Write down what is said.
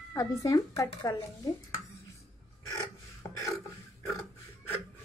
अब इसे हम कट कर लेंगे।